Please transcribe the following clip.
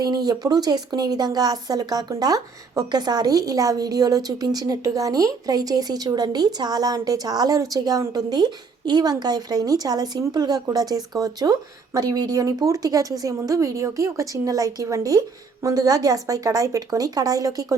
ఎప్పుడూ చేసుకునే విధంగా అస్సలు కాకుండా ఒక్కసారి ఇలా వీడియోలో చూపించినట్టుగానే ఫ్రై చేసి చూడండి. చాలా అంటే చాలా రుచిగా ఉంటుంది. ఈ వంకాయ ఫ్రైని చాలా సింపుల్గా కూడా చేసుకోవచ్చు. మరి వీడియోని పూర్తిగా చూసే ముందు వీడియోకి ఒక చిన్న లైక్ ఇవ్వండి. ముందుగా గ్యాస్ పై కడాయి పెట్టుకొని కడాయిలోకి